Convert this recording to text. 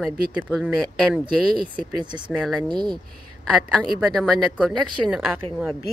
My beautiful MJ, si Princess Melanie. At ang iba naman na connection ng aking mga